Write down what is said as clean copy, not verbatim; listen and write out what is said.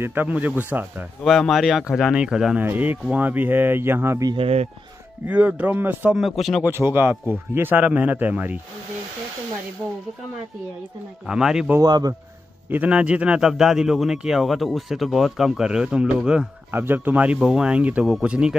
तब मुझे गुस्सा आता है। तो भाई हमारे यहाँ खजाना ही खजाना है, एक वहाँ भी है, यहाँ भी है, ये ड्रम में सब में कुछ ना कुछ होगा आपको। ये सारा मेहनत है हमारी। देखते तुम्हारी बहू भी कमाती है इतना। हमारी बहू अब इतना जितना तब दादी लोगों ने किया होगा तो उससे तो बहुत कम कर रहे हो तुम लोग। अब जब तुम्हारी बहू आएंगी तो वो कुछ नहीं।